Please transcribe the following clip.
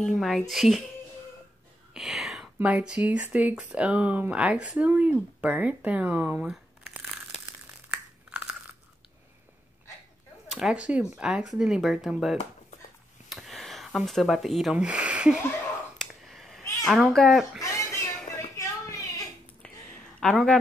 My cheese sticks, I accidentally burnt them. Actually, I accidentally burnt them, but I'm still about to eat them. I don't got